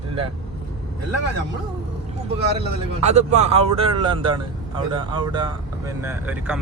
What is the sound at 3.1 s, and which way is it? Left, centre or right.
Speech, centre.